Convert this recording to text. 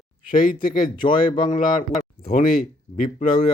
সেই থেকে জয় বাংলার ধ্বনি বিপ্লবী।